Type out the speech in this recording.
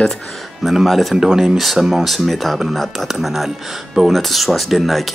ምን ማለት እንደሆነ የሚሰማውን ስሜት አብረን አጣጥመናል። በእውነት እሱ አስደናቂ።